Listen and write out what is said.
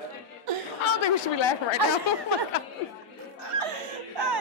I don't think we should be laughing right now.